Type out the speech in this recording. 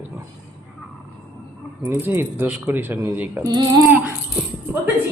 নিজেই দোষ করিস আর নিজেই কাঁদিস। বলেছি।